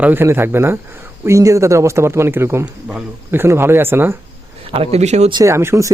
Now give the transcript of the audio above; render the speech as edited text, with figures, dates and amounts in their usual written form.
ওইখানে থাকবে না। ইন্ডিয়াতে তাদের অবস্থা বর্তমানে কিরকম? ভালো। ওইখানে ভালোই আছে না? আরেকটা বিষয় হচ্ছে আমি শুনছি।